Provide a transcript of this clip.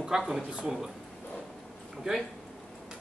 Каку не підсунули. Окей?